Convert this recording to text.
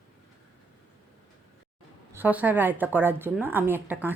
শশার রায়তা করার জন্য আমি একটা।